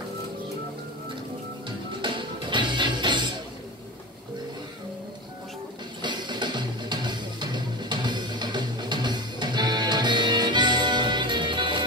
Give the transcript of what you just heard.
(no speech)